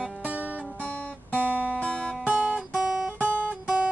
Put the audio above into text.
(no speech)